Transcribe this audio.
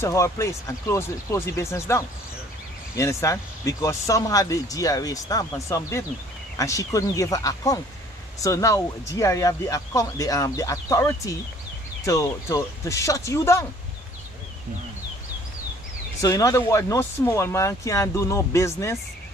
To her place and close the business down. You understand? Because some had the GRA stamp and some didn't. And she couldn't give her account. So now GRA have the account, the authority to shut you down. So in other words, no small man can do no business.